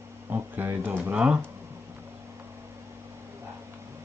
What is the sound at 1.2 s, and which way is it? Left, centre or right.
Speech, centre.